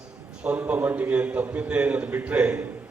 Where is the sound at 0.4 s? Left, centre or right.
Right.